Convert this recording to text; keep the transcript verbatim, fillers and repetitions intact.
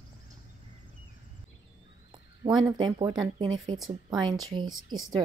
One of the important benefits of pine trees is their